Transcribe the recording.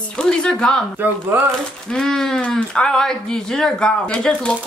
Ooh, these are gum. They're good. I like these. These are gum. They just look